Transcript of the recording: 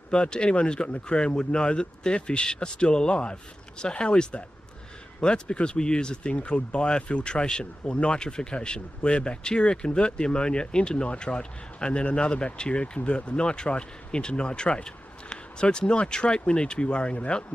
But anyone who's got an aquarium would know that their fish are still alive. So how is that? Well, that's because we use a thing called biofiltration or nitrification, where bacteria convert the ammonia into nitrite and then another bacteria convert the nitrite into nitrate. So it's nitrate we need to be worrying about,